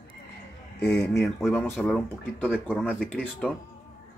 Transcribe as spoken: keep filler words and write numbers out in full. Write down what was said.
Eh, miren, hoy vamos a hablar un poquito de Coronas de Cristo.